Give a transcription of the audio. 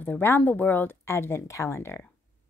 The Round the World Advent Calendar.